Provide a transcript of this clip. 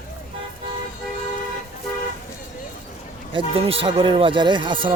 একদমই সাগরের বাজারে। আসসালাম।